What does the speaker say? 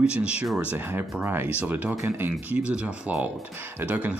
Which ensures a high price of the token and keeps it afloat. The token.